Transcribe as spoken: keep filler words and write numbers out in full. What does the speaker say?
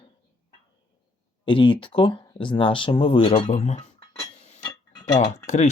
Рідко з нашими виробами. Так, кришка.